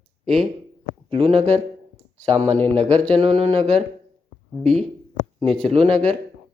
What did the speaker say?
એ ઉપલું નગર, સામાન્ય નગરજનોનું નગર, બી નીચલું નગર.